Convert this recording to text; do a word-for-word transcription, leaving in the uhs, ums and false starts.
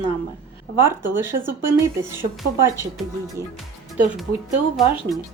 Нами. Варто лише зупинитись, щоб побачити її. Тож будьте уважні.